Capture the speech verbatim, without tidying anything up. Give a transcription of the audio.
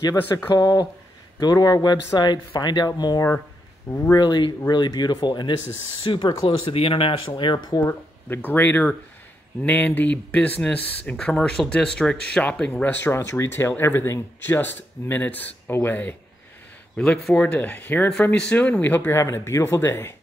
Give us a call, go to our website, find out more. Really, really beautiful. And this is super close to the international airport, the greater Nadi business and commercial district, shopping, restaurants, retail, everything just minutes away. We look forward to hearing from you soon. We hope you're having a beautiful day.